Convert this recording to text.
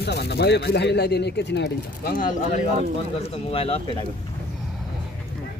भयो, फुलखाली लगाइदिने, एकैछिन आँटिन्छ। अगाडि गएर फोन गर्छु त मोबाइल अफ केटाको।